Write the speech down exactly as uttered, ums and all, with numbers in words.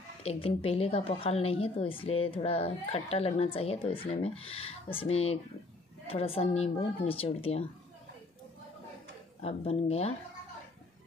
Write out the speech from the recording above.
एक दिन पहले का पखाल नहीं है तो इसलिए थोड़ा खट्टा लगना चाहिए, तो इसलिए मैं उसमें थोड़ा सा नींबू निचोड़ दिया। अब बन गया।